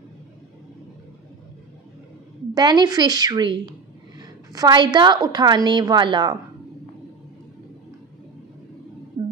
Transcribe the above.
Beneficiary, फ़ायदा उठाने वाला।